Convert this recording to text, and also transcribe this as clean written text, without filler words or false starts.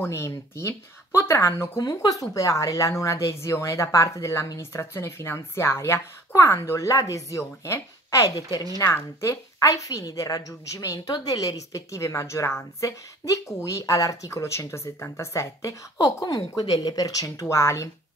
Componenti potranno comunque superare la non adesione da parte dell'amministrazione finanziaria quando l'adesione è determinante ai fini del raggiungimento delle rispettive maggioranze di cui all'articolo 177 o comunque delle percentuali.